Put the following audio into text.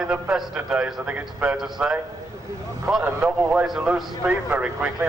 In the best of days, I think it's fair to say. Quite a novel way to lose speed very quickly.